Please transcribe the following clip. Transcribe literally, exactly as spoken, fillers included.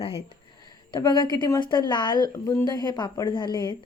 आहेत. तर बघा किती मस्त लाल बुंद हे पापड झाले आहेत.